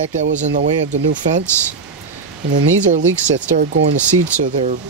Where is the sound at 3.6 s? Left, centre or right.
Right.